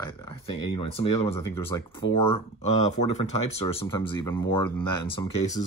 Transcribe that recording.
I think, you know, in some of the other ones, I think there's like four different types, or sometimes even more than that in some cases.